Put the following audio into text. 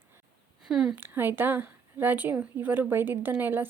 ಆಯಿತಾ ರಾಜೀವ್, ಇವರು ಬೈದಿದ್ದನ್ನೆಲ್ಲ.